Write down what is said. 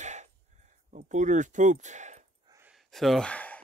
Well, Pooter's pooped. So.